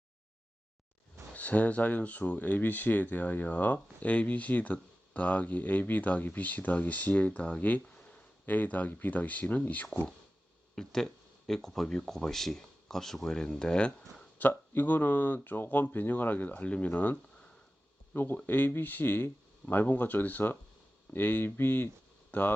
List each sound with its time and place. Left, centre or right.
1.3 s speech: left
10.8 s speech: centre
14.3 s speech: left
18.1 s speech: left